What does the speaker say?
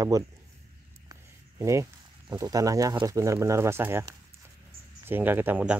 Kabut. Ini untuk tanahnya harus benar-benar basah ya, sehingga kita mudah.